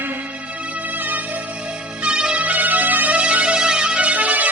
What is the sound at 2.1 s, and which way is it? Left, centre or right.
Music, centre.